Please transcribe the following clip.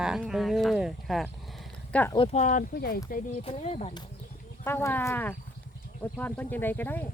เออค่ะ ก็อวยพรผู้ใหญ่ใจดีเพิ่นเอ้ยบัด ป้าวา อวยพรเพิ่นจังใดก็ได้